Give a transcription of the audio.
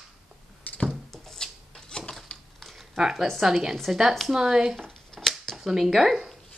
All right, let's start again. So that's my flamingo.